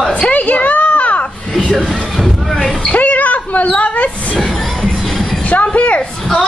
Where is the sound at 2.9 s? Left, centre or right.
Left.